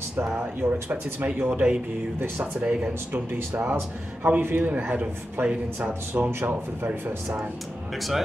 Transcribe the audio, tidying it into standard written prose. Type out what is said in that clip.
You're expected to make your debut this Saturday against Dundee Stars. How are you feeling ahead of playing inside the Storm Shelter for the very first time? Excited.